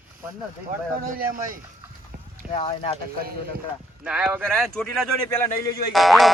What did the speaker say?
15 જઈ પડતો નહીં લે મય. એ આ નાટક કરી ગયો નકરા. ના આયા વગર આયા ચોટીલા જો ને પેલા નહીં લેજો.